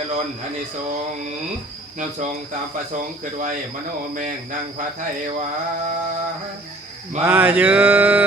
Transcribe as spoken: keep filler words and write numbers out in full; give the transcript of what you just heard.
ล้นอานิสงส์นำส่งตามประสงค์เกิดไว้มโนแมงดังพระไทยวา มาเย